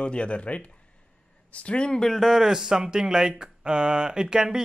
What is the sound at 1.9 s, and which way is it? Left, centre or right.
Speech, centre.